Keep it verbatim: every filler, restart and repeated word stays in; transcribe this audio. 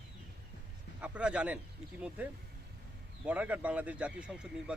আপনারা জানেন, ইতিমধ্যে বর্ডার গার্ড বাংলাদেশ জাতীয় সংসদ নির্বাচন।